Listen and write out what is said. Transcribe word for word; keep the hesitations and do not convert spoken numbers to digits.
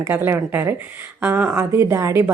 వెనకాతలే ఉంటారు. అది డాడీ.